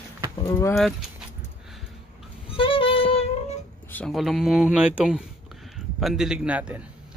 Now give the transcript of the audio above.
Alright. Saan ko lang muna itong pandilig natin.